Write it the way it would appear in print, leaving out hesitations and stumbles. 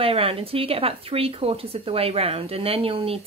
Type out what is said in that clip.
Way around until you get about 3/4 of the way round, and then you'll need